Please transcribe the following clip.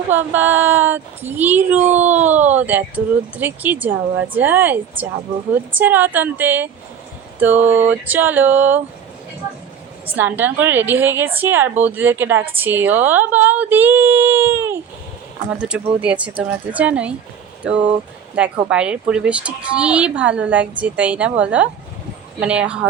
বাবা কি রোদ, এত রোদ্রে কি যাওয়া যায়? যাবো হচ্ছে রথ আনতে। তো চলো, স্নান টান করে রেডি হয়ে গেছি আর বৌদিদেরকে ডাকছি। ও বৌদি, আমার দুটো বৌদি আছে, তোমরা তো জানোই। তো দেখো বাইরের পরিবেশটি কি ভালো লাগছে, তাই না বলো? মানে।